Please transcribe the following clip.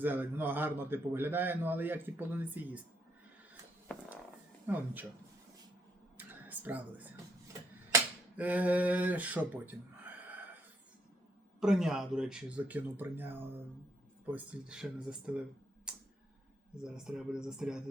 Зелень, воно гарно типу виглядає, ну але як ті полуниці їсти? Ну нічого. Справилися. Що потім? Прання, до речі, закинув прання, постіль ще не застелив. Зараз треба буде застеляти.